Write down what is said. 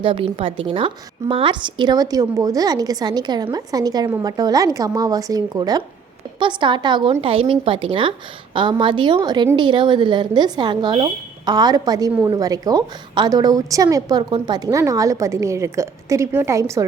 அப்படின்னு பார்த்தீங்கன்னா மார்ச் 29 அன்றைக்கி சனிக்கிழமை. சனிக்கிழமை மட்டும் இல்லை, அன்றைக்கி அமாவாசையும் கூட. எப்போ ஸ்டார்ட் ஆகும்னு டைமிங் பார்த்தீங்கன்னா மதியம் 2:20லேருந்து சாயங்காலம் 6:13 வரைக்கும். அதோட உச்சம் எப்போ இருக்கும்னு பார்த்தீங்கன்னா 4:17க்கு. திருப்பியும் டைம் சொல்கிறேன்.